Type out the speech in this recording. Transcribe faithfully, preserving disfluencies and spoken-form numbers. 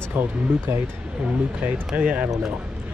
It's called Mookaite or Mookaite. I, I don't know.